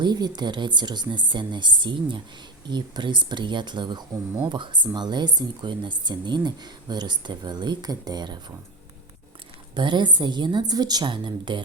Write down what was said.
Вітерець рознесе насіння, і при сприятливих умовах з малесенької насінини виросте велике дерево. Береза є надзвичайним деревом.